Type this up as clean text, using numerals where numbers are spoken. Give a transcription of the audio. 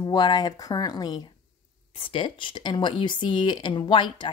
What I have currently stitched, and what you see in white I